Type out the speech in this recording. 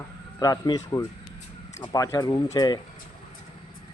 પ્રાથમિક સ્કૂલ. આ પાછળ રૂમ છે.